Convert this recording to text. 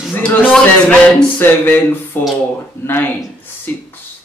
077496.